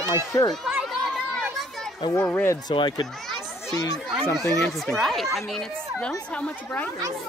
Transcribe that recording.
My shirt. I wore red so I could see something interesting. It's bright. I mean, it's knows how much brighter it is.